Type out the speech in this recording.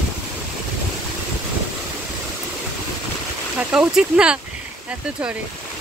থাকা উচিত না এত ঝড়ে।